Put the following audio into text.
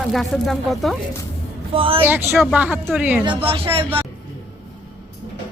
গাছের দাম কত? 172 ইয়েন। বাসায়।